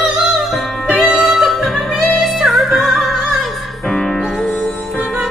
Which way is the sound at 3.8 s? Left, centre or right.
Centre.